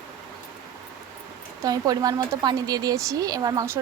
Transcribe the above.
তো আমি পরিমাণ মতো পানি দিয়ে দিয়েছি। এবার মাংস।